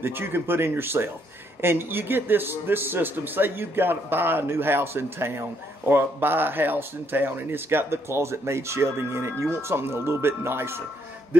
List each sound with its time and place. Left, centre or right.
0.0 s a man's voice: right